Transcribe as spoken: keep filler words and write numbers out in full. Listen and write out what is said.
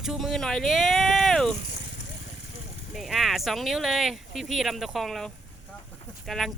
ชูมือหน่อยเร็ว นี่อ่าสองนิ้วเลย พี่ๆลำตะคองเรา กำลัง